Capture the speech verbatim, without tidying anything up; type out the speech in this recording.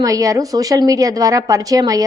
అయ్యారు. Social media ద్వారా పరిచయం అయ్యారు.